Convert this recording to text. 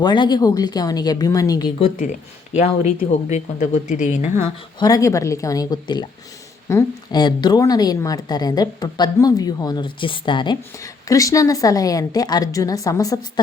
ಒಳಗೆ ಹೋಗಲಿಕ್ಕೆ ಅವನಿಗೆ, ಅಭಿಮನ್ಯುಗೆ ಗೊತ್ತಿದೆ, ಯಾವ ರೀತಿ ಹೋಗಬೇಕು ಅಂತ ಗೊತ್ತಿದೆ ವಿನಃ ಹೊರಗೆ ಬರಲಿಕ್ಕೆ ಅವನಿಗೆ ಗೊತ್ತಿಲ್ಲ. ದ್ರೋಣರು ಏನು ಮಾಡ್ತಾರೆ ಅಂದರೆ ಪದ್ಮವ್ಯೂಹವನ್ನು ರಚಿಸ್ತಾರೆ. ಕೃಷ್ಣನ ಸಲಹೆಯಂತೆ ಅರ್ಜುನ ಸಮಸಪ್ತ.